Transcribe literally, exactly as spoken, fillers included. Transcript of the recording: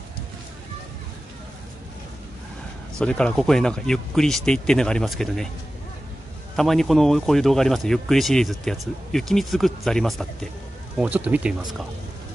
それからここへなんかゆっくりしていってのがありますけどね。たまにこの、こういう動画ありますね。ゆっくりシリーズってやつ。雪光グッズありますだって。もうちょっと見てみますか。